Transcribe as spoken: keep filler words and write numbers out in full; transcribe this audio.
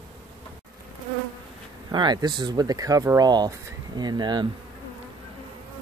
All right, this is with the cover off, and um,